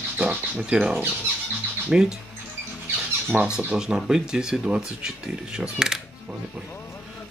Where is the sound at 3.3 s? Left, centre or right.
Right.